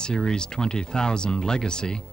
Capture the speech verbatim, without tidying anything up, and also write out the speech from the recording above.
Series twenty thousand Legacy.